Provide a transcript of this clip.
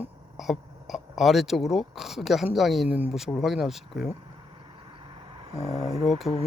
아래쪽으로 크게 한 장이 있는 모습을 확인할 수 있고요. 이렇게 보면.